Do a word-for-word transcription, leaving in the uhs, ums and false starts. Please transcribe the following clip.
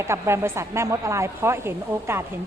กับแบรนด์บริษัทแม่มดออนไลน์เพราะเห็นโอกาสเห็น